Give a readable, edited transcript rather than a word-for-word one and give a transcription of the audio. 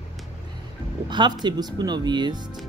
Half tablespoon of yeast.